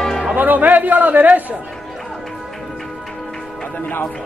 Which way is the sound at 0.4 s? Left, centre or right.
Right.